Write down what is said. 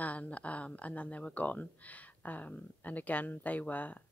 And then they were gone. And again, they were.